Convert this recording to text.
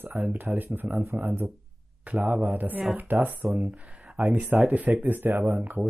Allen Beteiligten von Anfang an so klar war, dass auch das so ein eigentlich Side-Effekt ist, der aber ein großer